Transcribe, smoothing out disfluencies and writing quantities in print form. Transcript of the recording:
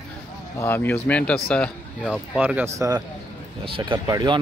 Amusement است یا پارک است یا شکرپریان.